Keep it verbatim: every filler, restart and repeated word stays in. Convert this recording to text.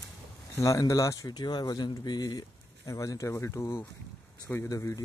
In the last video I wasn't be I wasn't able to show you the video.